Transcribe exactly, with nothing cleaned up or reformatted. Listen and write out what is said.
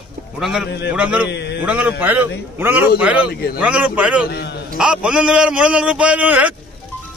మూడు వందలు మూడు వందలు మూడు వందల రూపాయలు మూడు వందల రూపాయలు మూడు వందల రూపాయలు ఆ పంతొమ్మిది వేల మూడు వందల రూపాయలు.